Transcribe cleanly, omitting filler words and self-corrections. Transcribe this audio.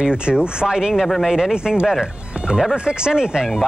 You two, fighting never made anything better. You never fix anything.